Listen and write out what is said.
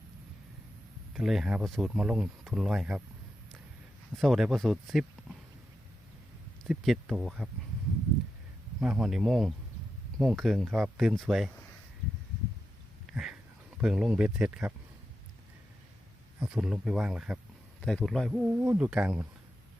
ก็เลยหาปลาสูตรมาลงทุนร้อยครับ โซ่ได้ปลาสูตร17ตัวครับ มาหอนในโมง โมงเครื่องครับ ตื่นสวย เพิ่งลงเบ็ดเสร็จครับ เอาทุนลงไปว่างแล้วครับใส่ทุนร้อยโอ้ดูกลางหมด